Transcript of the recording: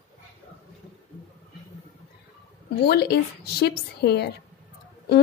Wool is sheep's hair.